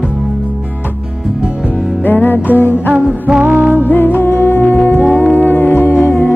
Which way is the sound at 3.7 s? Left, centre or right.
Left.